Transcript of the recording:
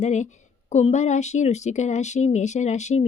ಕುಂಭರಾಶಿ, ವೃಶ್ಚಿಕ ರಾಶಿ, ಮೇಷರಾಶಿ.